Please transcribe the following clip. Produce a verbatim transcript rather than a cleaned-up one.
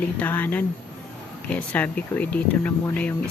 Tahanan. Kaya sabi ko, eh, dito na muna yung.